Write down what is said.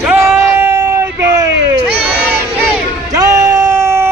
Jai Bhim! Jai.